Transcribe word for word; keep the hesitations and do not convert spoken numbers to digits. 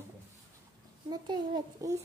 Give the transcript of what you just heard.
എന്നിട്ട് ഇത് വെച്ച് ഈ.